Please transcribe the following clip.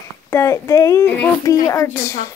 They will be our.